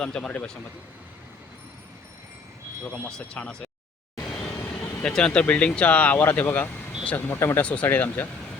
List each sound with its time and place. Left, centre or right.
0.0 s speech: centre
2.8 s speech: centre
4.2 s vehicle: centre
4.8 s vehicle: left
5.1 s speech: centre
7.3 s speech: left
7.6 s speech: centre